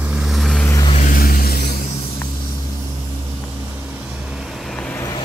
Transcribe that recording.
(no speech)